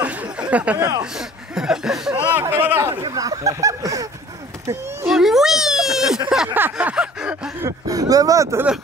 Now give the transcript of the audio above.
Ó, Colorado! Levanta, levanta.